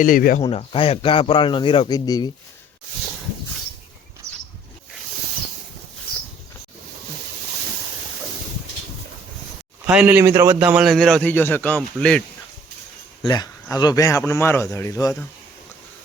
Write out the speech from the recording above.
લઈ ભેહુના કાયા ઘા પરાળનો નીરવ કહી દેવી. ફાઇનલી મિત્રો, બધા માલને નીરવ થઈ ગયો છે કમ્પ્લીટ. લે, આ જો ભેં આપણે મારવા ધડી જો તો.